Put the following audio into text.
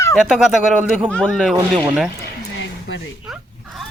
এত কথা করে ওলদি খুব বললে ওলদি হবো না। একবারে।